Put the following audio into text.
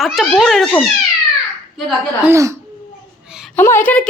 আটটা বড় এরকম। কেডা কেডা? আল্লাহ, আমার এখানে।